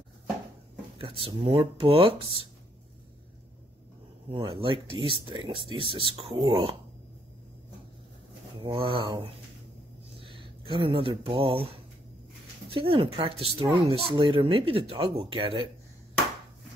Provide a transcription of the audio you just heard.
Got some more books. Oh, I like these things. These is cool. Wow. Got another ball. I think I'm going to practice throwing this later. Maybe the dog will get it.